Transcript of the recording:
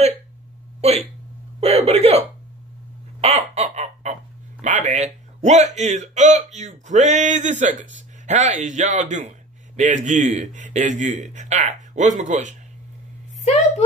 Wait, where everybody go? Oh. My bad. What is up, you crazy suckers? How is y'all doing? That's good. That's good. All right, what's my question? So